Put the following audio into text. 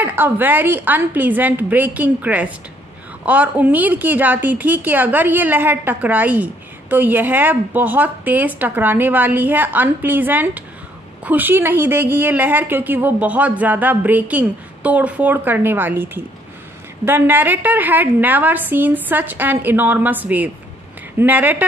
A very unpleasant breaking crest. और उम्मीद की जाती थी कि अगर ये लहर टकराई तो यह बहुत तेज़ टकराने वाली है, अनप्लीजेंट, खुशी नहीं देगी ये लहर, क्योंकि वो बहुत ज़्यादा ब्रेकिंग, तोड़फोड़ करने वाली थी। The narrator had never seen such an enormous wave. Narrator.